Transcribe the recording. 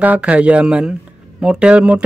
Gayaman. Model-model.